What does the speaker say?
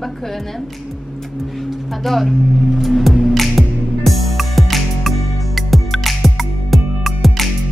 Bacana. Adoro.